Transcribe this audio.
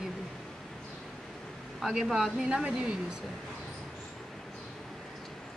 आगे बात नहीं ना मेरी हुई उससे।